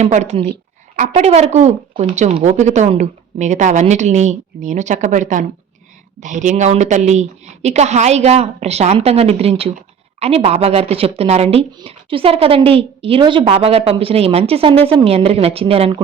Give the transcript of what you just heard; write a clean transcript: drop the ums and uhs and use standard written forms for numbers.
పడుతుంది. అప్పటి వరకు కొంచెం ఓపికతో ఉండు. మిగతావన్నిటిని నేను చక్కబెడతాను. ధైర్యంగా ఉండు తల్లి, ఇక హాయిగా ప్రశాంతంగా నిద్రించు అని బాబాగారితో చెప్తున్నారండి. చూశారు కదండి, ఈరోజు బాబాగారు పంపించిన ఈ మంచి సందేశం మీ అందరికీ నచ్చింది అని.